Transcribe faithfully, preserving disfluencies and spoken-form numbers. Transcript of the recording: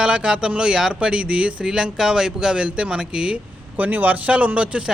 బంగాళాఖాతంలో ఏర్పడి ఇది శ్రీలంక వైపుగా వెళ్తే మనకి కొన్ని వర్షాలు ఉండొచ్చు.